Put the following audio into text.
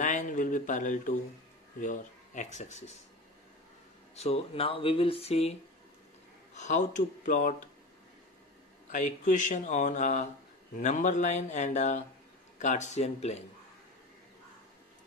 Line will be parallel to your x-axis. So now we will see how to plot a equation on a number line and a Cartesian plane.